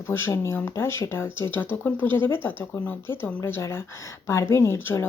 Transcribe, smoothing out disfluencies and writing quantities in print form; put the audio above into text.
উপোসের নিয়মটা সেটা হচ্ছে যতক্ষণ পুজো দেবে ততক্ষণ অবধি তোমরা যারা পারবে নির্জলা।